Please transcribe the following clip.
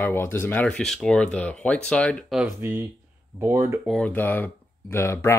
Well, it doesn't matter if you score the white side of the board or the brown.